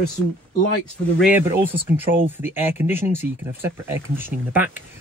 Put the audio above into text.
There's some lights for the rear, but also control for the air conditioning, so you can have separate air conditioning in the back.